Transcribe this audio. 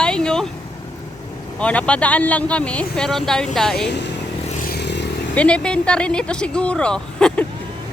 Daing oh. Oh, napadaan lang kami, pero ang daming daing. Binebenta rin ito siguro.